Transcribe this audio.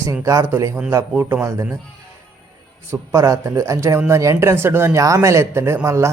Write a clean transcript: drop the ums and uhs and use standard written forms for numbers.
Car ತೂಲೆ, ಹೊಂದ ಪೂಟು ಮಲ್ದನು, super ಆತುಂಡು. ಅಂಚನೆ ಒಂದೊಂಜಿ entrance ಒಂಜಿ ಆಮೇಲೆ ಎತ್ತುಂಡು ಮಲ್ಲ.